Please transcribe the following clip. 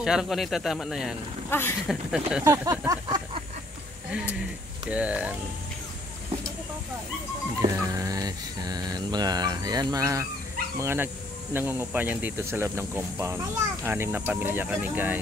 Sharon Cuneta, tama na yan. Yan. Guys, yan. Mga nangungupa yan dito sa loob ng compound. Anim na pamilya kami, guys.